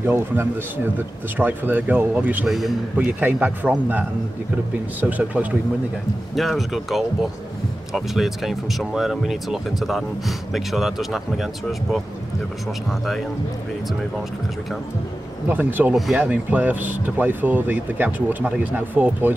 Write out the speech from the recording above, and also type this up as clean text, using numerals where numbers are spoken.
Goal from them, the strike for their goal, obviously, but you came back from that and you could have been so close to even win the game. Yeah, it was a good goal, but obviously it came from somewhere and we need to look into that and make sure that doesn't happen again to us. But it just wasn't our day and we need to move on as quick as we can. Nothing's all up yet. I mean, playoffs to play for. The gap to automatic is now 4 points.